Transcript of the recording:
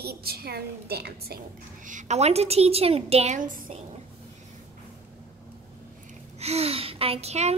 Teach him dancing. I want to teach him dancing. I can.